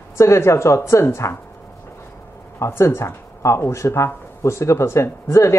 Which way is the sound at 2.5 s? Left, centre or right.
Left.